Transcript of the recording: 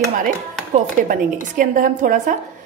हमारे कोफ्ते बनेंगे। इसके अंदर हम थोड़ा सा